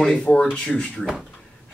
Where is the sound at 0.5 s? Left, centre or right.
Left.